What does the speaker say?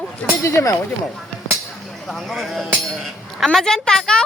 আম্মা জান তাকাও।